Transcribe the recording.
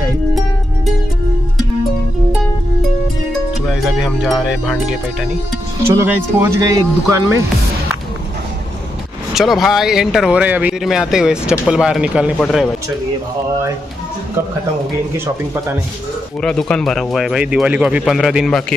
तो गाइस, अभी हम जा रहे हैं भांडगे पैठानी। चलो गाइस, पहुंच गए एक दुकान में। चलो भाई, एंटर हो रहे हैं अभी। में आते हुए चप्पल बाहर निकालनी पड़ रहे है भाई। चलिए भाई, कब खत्म होगी इनकी शॉपिंग पता नहीं। पूरा दुकान भरा हुआ है भाई। दिवाली को अभी 15 दिन बाकी।